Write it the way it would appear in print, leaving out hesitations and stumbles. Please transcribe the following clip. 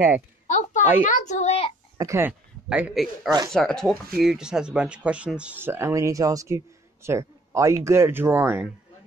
Okay. Oh, fine, I'll do it. Okay. Alright, so A Talk With You just has a bunch of questions and we need to ask you. So, are you good at drawing?